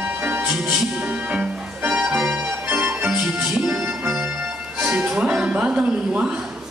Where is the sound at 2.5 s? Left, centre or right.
Right.